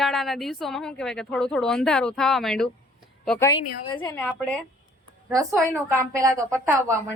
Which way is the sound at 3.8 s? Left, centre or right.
Centre.